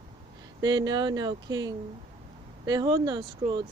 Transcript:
They know no king. They hold no scrolled.